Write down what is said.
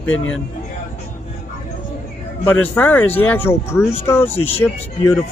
Opinion. But as far as the actual cruise goes, the ship's beautiful.